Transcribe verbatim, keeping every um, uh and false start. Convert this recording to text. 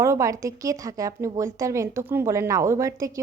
বড় বাড়িতে কে থাকে আপনি বলতে পারবেন? তখন বলে, না, ওই বাড়িতে কেউ।